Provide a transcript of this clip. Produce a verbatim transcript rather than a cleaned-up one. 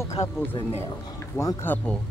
Couples in there. One couple.